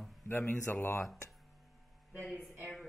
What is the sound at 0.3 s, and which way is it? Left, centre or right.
Speech, left.